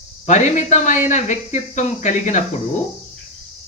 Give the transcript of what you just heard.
పరిమితమైన వ్యక్తిత్వం కలిగినప్పుడు.